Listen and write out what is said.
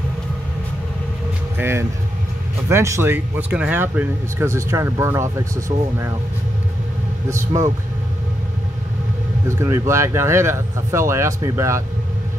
And eventually what's going to happen is, because it's trying to burn off excess oil now, this smoke is going to be black. Now I had a fella ask me about